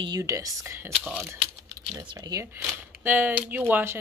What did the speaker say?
UDisc is called. This right here. Then you wash